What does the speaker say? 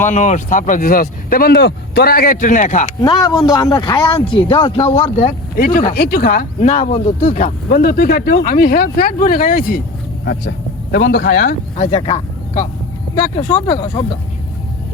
মানুষ সারপ্রাইজ দিছস। তে বন্ধু, তোর আগে একটু নে খা। না বন্ধু, আমরা খাই আনছি, দেওস না ওর দেখ। একটু খা, একটু খা। না বন্ধু, তুই খা। বন্ধু, তুই খা একটু। আমি হে ফ্যাট ভরে খাইছি। আচ্ছা, তে বন্ধু খায়, হ্যাঁ? আচ্ছা, খা। কা ব্যাগটা সব টাকা, সব টাকা।